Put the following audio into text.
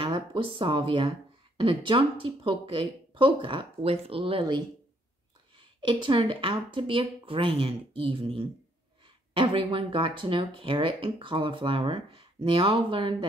Gallop with Salvia, and a jaunty polka with Lily. It turned out to be a grand evening. Everyone got to know Carrot and Cauliflower, and they all learned that